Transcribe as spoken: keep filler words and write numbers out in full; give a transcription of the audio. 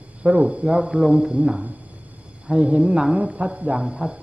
สรุปแล้วลงถึงหนัง ให้เห็นหนังชัดอย่างชัด